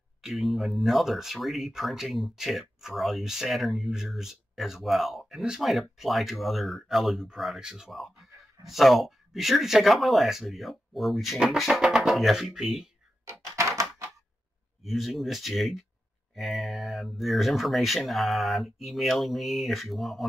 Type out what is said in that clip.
Giving you another 3D printing tip for all you Saturn users as well. And this might apply to other Elegoo products as well. So be sure to check out my last video where we changed the FEP using this jig. And there's information on emailing me if you want one.